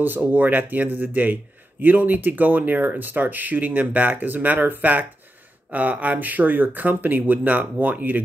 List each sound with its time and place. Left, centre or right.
0.0 s a man's voice: right